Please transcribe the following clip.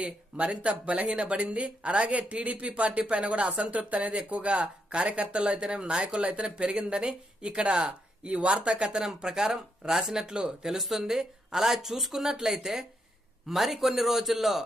మరింత బలహీనపడింది. అలాగే TDP party పైన కూడా అసంతృప్తి అనేది ఎక్కువగా కార్యకర్తల్లో అయితేనే నాయకుల్లో అయితేనే పెరిగిందని ఇక్కడ ఈ వార్తా కథనం ప్రకారం రాసినట్లు తెలుస్తుంది. అలా చూసుకున్నట్లయితే మరి కొన్ని రోజుల్లో